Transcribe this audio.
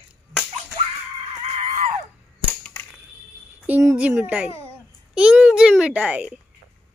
ഇഞ്ചി മിഠായി, ഇഞ്ചി മിഠായി.